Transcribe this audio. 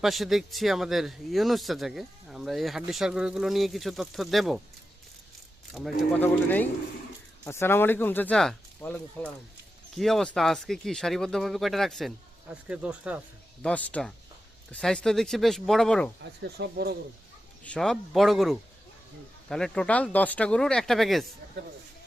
পাশে দেখছি আমাদের ইউনুস চাচাকে। আমরা এই হাড্ডি সার গরুগুলো নিয়ে কিছু তথ্য দেব, আমরা একটু কথা বলে নেই। আসসালামু আলাইকুম চাচা। ওয়ালাইকুম সালাম। কি অবস্থা আজকে? কি সারিবদ্ধভাবে কয়টা রাখছেন? আজকে 10টা আছে। 10টা। তো সাইজ তো দেখছি বেশ বড় বড়। আজকে সব বড় গরু। সব বড় গরু। তাহলে টোটাল 10টা গরুর একটা প্যাকেজ।